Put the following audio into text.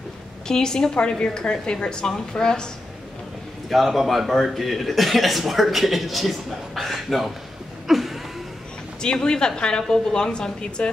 Can you sing a part of your current favorite song for us? Got up on my Birkin. It's working. She's no. Do you believe that pineapple belongs on pizza?